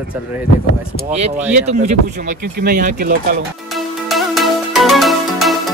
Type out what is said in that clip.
चल रहे हैं। देखो गाइस, बहुत हवा है यहाँ पे ये तो मुझे पूछूंगा क्योंकि मैं यहाँ के लोकल हूँ।